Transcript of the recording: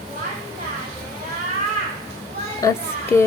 আজকে।